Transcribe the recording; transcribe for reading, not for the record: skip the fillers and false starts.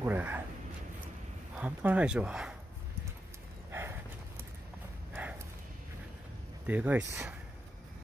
これ半端ないでしょ。でかいっす。